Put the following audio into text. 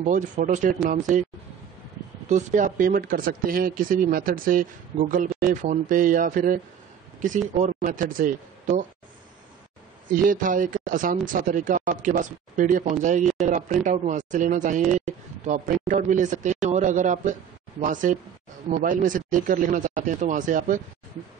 Photostat नाम से। तो उस पर आप पेमेंट कर सकते हैं किसी भी मेथड से, गूगल पे, फ़ोन पे या फिर किसी और मेथड से। तो ये था एक आसान सा तरीका। आपके पास पीडीएफ पहुंच जाएगी। अगर आप प्रिंट आउट वहाँ से लेना चाहेंगे तो आप प्रिंट आउट भी ले सकते हैं, और अगर आप वहाँ से मोबाइल में से देख कर लिखना चाहते हैं तो वहाँ से आप।